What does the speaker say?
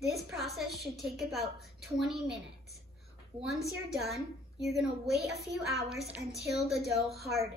This process should take about 20 minutes. Once you're done, you're gonna wait a few hours until the dough hardens.